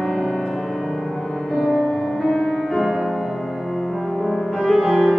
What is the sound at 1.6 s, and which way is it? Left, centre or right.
Music, centre.